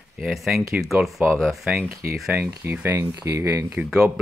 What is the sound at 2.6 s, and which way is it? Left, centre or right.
Speech, right.